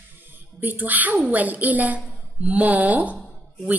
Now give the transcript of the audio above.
بتحول إلى ما.